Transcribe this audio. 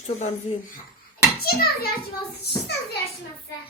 Çitos yarışması, Çitos yarışması, Çitos yarışması.